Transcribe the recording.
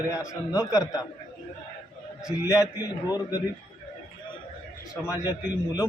असं न करता जिल्ह्यातील गोरगरीब समाजातील मुलं.